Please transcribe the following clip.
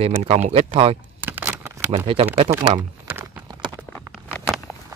Thì mình còn một ít thôi, mình sẽ cho một ít thuốc mầm.